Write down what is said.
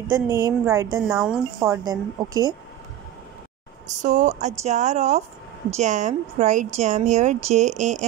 The name, write the noun for them. Okay. So a jar of jam, write jam here, JAM.